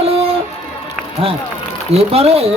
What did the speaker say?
হ্যাঁ, এবারে।